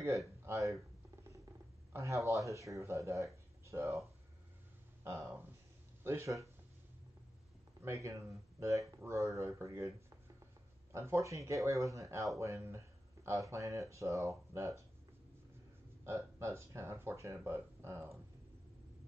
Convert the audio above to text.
Good. I have a lot of history with that deck, so at least with making the deck really, really pretty good. Unfortunately, Gateway wasn't out when I was playing it, so that's kind of unfortunate, but.